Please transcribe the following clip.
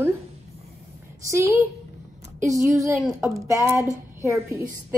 C is using a bad hairpiece.